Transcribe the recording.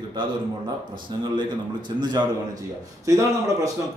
കിട്ടാതെ വരുമ്പോഴുള്ള പ്രശ്നങ്ങളിലേക്ക് നമ്മൾ ചെന്ന് ചാടുകയാണ് ചെയ്യുക. സോ ഇതാണ് നമ്മുടെ പ്രശ്നം.